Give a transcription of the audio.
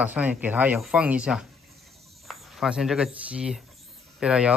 打算给它也放一下，发现这个鸡被它咬。